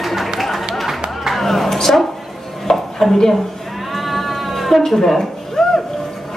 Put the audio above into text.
So, how'd we do? Not too bad.